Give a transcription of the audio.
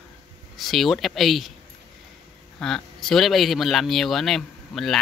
Siut FI. Siut FI thì mình làm nhiều rồi anh em. Mình làm.